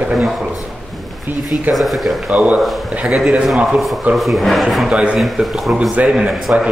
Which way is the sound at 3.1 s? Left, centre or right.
Centre.